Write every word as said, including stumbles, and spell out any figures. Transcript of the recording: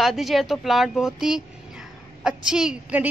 दी जाए तो प्लांट बहुत ही अच्छी।